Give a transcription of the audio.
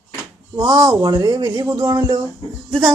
വാ, വളരെ വലിയ കൊതുവാണല്ലോ ഇത്.